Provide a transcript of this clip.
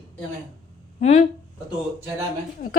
ยังไง หืม ประตูใช้ได้ไหม ก